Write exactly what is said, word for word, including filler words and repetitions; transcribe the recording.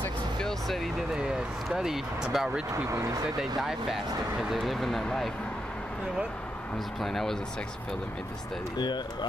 Sexy Phil said he did a, a study about rich people, and he said they die faster because they live in their life. You know what? I was just playing. That wasn't Sexy Phil that made the study. Yeah.